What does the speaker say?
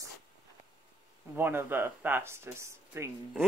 One of the fastest things.